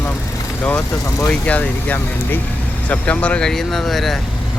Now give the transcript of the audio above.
ലോകത്ത് സംഭവിക്കാതെ ഇരിക്കാൻ വേണ്ടി സെപ്റ്റംബർ കഴിയുന്നത് വരെ.